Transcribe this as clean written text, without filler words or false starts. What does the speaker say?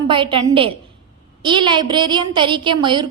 ભાઈ ટંડેલ, ઈ લાઇબ્રેરિયન તરીકે મયુર.